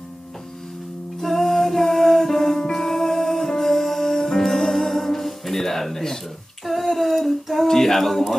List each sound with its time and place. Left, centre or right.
1.2 s music: centre
6.6 s female singing: centre
7.6 s speech: centre